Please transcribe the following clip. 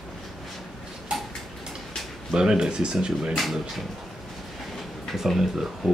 But right, the assistant should wear gloves. Because sometimes the